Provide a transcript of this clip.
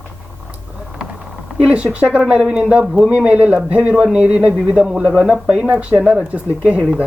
ಇಲ್ಲಿ ಶಿಕ್ಷಕರ ನೆರವಿನಿಂದ ಭೂಮಿ ಮೇಲೆ ಲಭ್ಯವಿರುವ ನೀರಿನ ವಿವಿಧ ಮೂಲಗಳನ್ನು ಪೈನಕ್ಷೆಯನ್ನು ರಚಿಸಲಿಕ್ಕೆ ಹೇಳಿದ್ದಾರೆ.